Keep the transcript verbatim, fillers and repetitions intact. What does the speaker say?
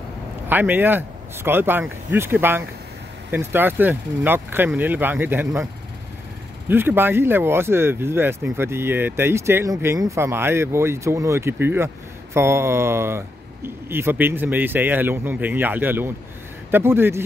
Hej med jer, Skodbank, Jyske Bank, den største nok kriminelle bank i Danmark. Jyske Bank, I laver også hvidvaskning, fordi da I stjal nogle penge fra mig, hvor I tog noget gebyr for, i forbindelse med, at I sagde, at jeg havde lånt nogle penge, jeg aldrig har lånt, der puttede I de.